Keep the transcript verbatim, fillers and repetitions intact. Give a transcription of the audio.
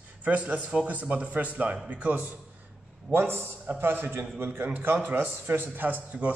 First, let's focus about the first line, because once a pathogen will encounter us, first it has to go.